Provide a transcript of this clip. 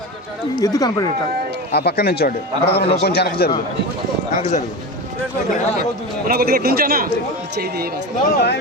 ఎద్దు కనపడేట. ఆ పక్క నుంచి బ్రదర్, నువ్వు కొంచెం వెనక జరుగు, వెనక జరుగు. కొద్దిగా నుంచానా?